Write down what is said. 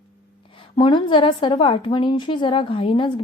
म्हणून जरा सर्व आठवणींशी जरा घाईनंच.